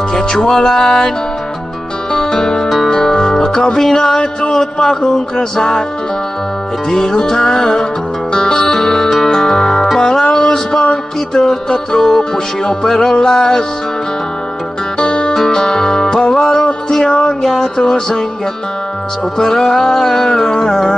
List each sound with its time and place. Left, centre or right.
0.1 s music: left
2.1 s music: left
4.2 s music: left
6.9 s music: centre
8.3 s music: left
10.3 s a sound: left
11.3 s music: centre
15.0 s music: left
15.3 s music: left
17.4 s music: centre
19.3 s music: centre